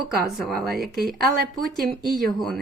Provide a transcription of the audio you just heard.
Показувала який, але потім і його не.